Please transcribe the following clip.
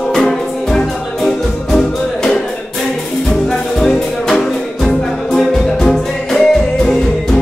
Vanity. I got my niggas who could go to hell and vanity. Like the way nigga running it, just like the way nigga say, hey.